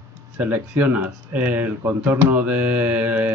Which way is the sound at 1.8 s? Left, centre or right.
Right.